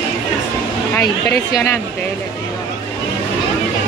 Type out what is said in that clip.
Ay, impresionante, les digo.